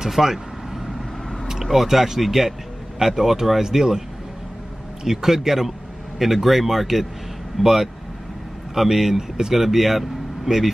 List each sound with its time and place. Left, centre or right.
0.1 s vehicle: centre
1.6 s speech: centre
5.0 s speech: centre